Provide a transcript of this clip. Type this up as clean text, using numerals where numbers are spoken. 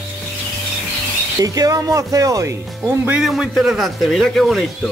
¿Y qué vamos a hacer hoy? Un vídeo muy interesante, mira qué bonito.